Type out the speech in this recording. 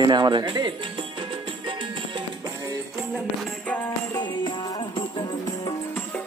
हमारे।